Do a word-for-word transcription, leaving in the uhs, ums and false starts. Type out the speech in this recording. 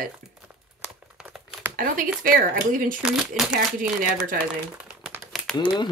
I don't think it's fair. I believe in truth in packaging and advertising. Mm-hmm.